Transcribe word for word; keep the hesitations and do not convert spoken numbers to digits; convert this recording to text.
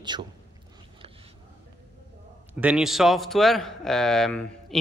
two. The new software um,